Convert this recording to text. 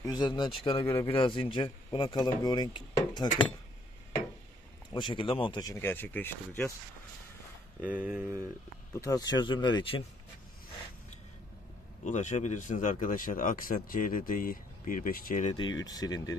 Üzerinden çıkana göre biraz ince. Buna kalın bir o-ring takıp o şekilde montajını gerçekleştireceğiz. Bu tarz çözümler için ulaşabilirsiniz arkadaşlar. Accent CRDI 1.5 CRDI 3 silindir.